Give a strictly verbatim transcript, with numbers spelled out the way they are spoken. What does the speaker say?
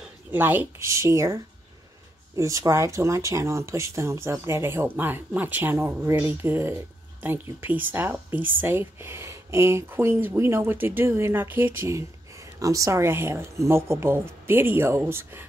Like, share, subscribe to my channel, and push thumbs up. That'll help my, my channel really good. Thank you. Peace out. Be safe. And queens, we know what to do in our kitchen. I'm sorry I have multiple videos,